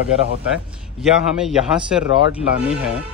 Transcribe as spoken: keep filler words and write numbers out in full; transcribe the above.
वगैरह होता है, या हमें यहाँ से रॉड लानी है।